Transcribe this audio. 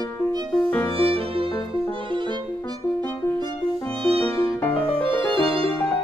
(no speech)